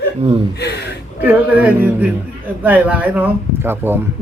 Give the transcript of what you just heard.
อืม ก็ได้หลายเนาะ ครับผม